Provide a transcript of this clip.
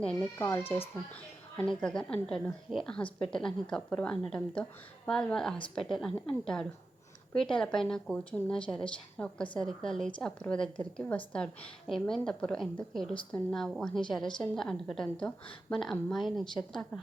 నేనే కాల్ చేస్తాను అని గగన్ అంటాడు. ఏ హాస్పిటల్ అని అపూర్వ అనడంతో వాల్వాల్ హాస్పిటల్ అని అంటాడు. పీటలపైన కూర్చున్న శరత్చంద్ర ఒక్కసారిగా లేచి అపూర్వ దగ్గరికి వస్తాడు. ఏమైంది అపూర్వ, ఎందుకు ఏడుస్తున్నావు అని శరత్చంద్ర అడగడంతో మన అమ్మాయి నక్షత్ర అక్కడ.